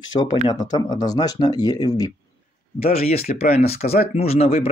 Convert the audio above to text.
Все понятно, там однозначно EFB. Даже если правильно сказать, нужно выбрать.